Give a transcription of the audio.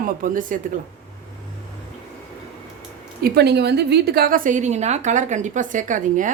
நம்ம இப்போ வந்து சேர்த்துக்கலாம். இப்போ நீங்கள் வந்து வீட்டுக்காக செய்கிறீங்கன்னா கலர் கண்டிப்பாக சேர்க்காதீங்க.